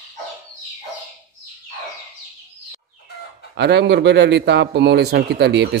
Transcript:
Ada yang berbeda di tahap pemolesan kita di episode.